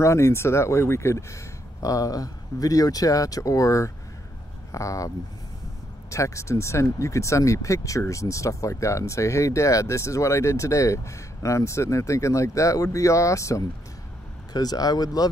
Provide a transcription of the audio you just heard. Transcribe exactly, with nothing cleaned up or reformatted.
Running, so that way we could uh, video chat or um, text and send, you could send me pictures and stuff like that and say, hey Dad, this is what I did today. And I'm sitting there thinking like, that would be awesome, because I would love